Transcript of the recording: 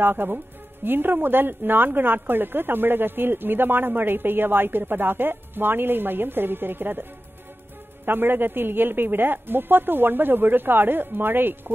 இன்று முதல் 4 நாட்களுக்கு தமிழகத்தில் மிதமான மழை பெய்ய வாய்ப்பிருப்பதாக வானிலை மையம் தெரிவித்திருக்கிறது. தமிழகத்தில் இயல்பை விட 39 விழுக்காடு மழை.